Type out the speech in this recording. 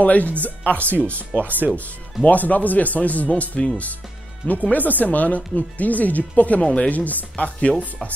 Legends Arceus, ou Arceus, mostra novas versões dos monstrinhos. No começo da semana, um teaser de Pokémon Legends Arceus.